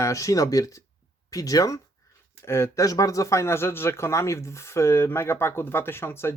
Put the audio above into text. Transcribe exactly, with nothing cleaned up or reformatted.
Shinobird Pigeon. E, Też bardzo fajna rzecz, że Konami w, w Megapacku dwa tysiące.